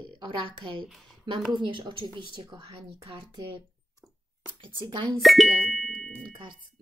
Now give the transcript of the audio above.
Orakel. Mam również oczywiście, kochani, karty cygańskie,